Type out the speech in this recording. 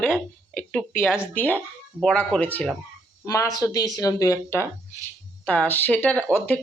একটু পেঁয়াজ দিয়ে বড়া করেছিলাম, মাছও দিয়েছিলাম দু একটা। তা সেটার অর্ধেক।